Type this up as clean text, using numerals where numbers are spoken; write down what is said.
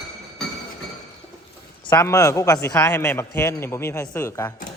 ซัมเมอร์กูก็สิขายให้แม่บักเทนนี่ บ่มีไผซื้อกะ